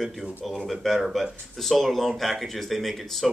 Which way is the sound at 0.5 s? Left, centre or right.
Centre.